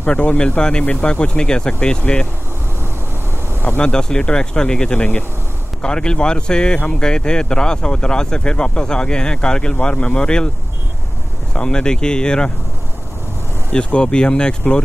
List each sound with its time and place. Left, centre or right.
0.0 s speech: left
3.8 s speech: centre
11.5 s speech: centre
13.7 s speech: left